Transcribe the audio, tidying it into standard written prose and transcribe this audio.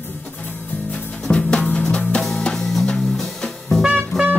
(no speech)